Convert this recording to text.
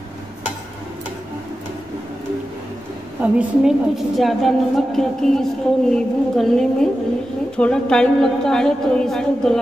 अब इसमें कुछ ज़्यादा नमक, क्योंकि इसको नींबू गलने में थोड़ा टाइम लगता है, तो इसको गला।